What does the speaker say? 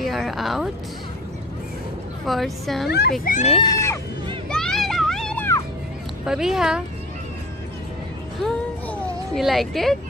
We are out for some picnic. Fabiha, you like it?